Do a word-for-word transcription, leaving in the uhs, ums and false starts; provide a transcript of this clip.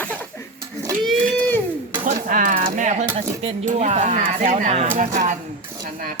คนอ่าแม่เพิ่นก็สิเต้นอยู่อ่าแถวหนานะครับ นา